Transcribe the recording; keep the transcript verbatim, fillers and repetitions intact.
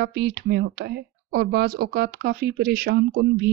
पीठ में होता है और बाज़ औक़ात काफ़ी परेशान कुन भी।